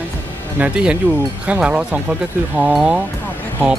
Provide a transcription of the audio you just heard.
นะที่เห็นอยู่ข้างหลังเราสองคนก็คือหอ